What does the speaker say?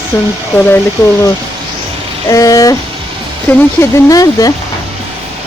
Kolaylık olur. Senin kedin nerede?